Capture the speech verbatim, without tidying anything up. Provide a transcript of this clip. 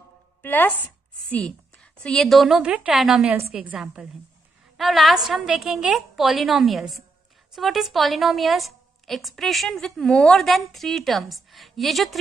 plus c. So ये दोनों भी ट्राइनोमियल्स के एग्जाम्पल हैं। Now last हम देखेंगे polynomials. So what is polynomials? Expression with more than three terms. ये जो थ्री।